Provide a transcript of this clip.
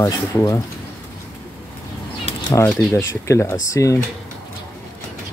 هاي شوفوها، هاي تقدر تشكلها على السيم.